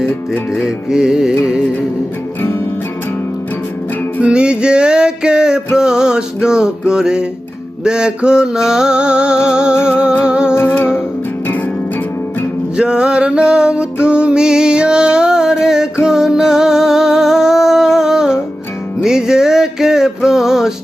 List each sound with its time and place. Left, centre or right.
0.5 s music: centre
4.2 s music: centre
10.5 s humming: left
12.7 s music: centre